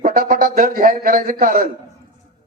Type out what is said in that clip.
पटापटा दर जाहीर करायचं कारण.